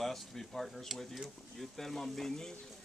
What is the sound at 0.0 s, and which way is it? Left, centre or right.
Speech, centre.